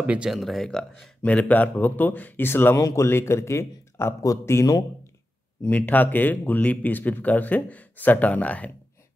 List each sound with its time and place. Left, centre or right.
0.0 s speech: centre
0.3 s speech: centre
1.2 s speech: centre; by 4.8 s left
5.7 s speech: left